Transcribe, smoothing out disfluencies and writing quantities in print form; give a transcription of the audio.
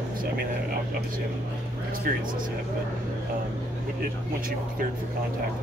So, I mean, I obviously haven't experienced this yet, but once you've cleared for contact,